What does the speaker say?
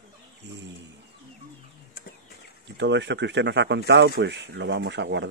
Y todo esto que usted nos ha contado, pues lo vamos a guardar.